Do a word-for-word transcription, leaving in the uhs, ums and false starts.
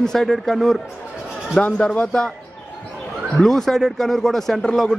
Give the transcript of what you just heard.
Sided Kannur, దాని తర్వాత blue sided Kannur కూడా సెంటర్లో.